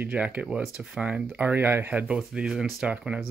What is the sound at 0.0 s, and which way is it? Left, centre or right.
Speech, right.